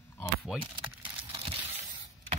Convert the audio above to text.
Off-white.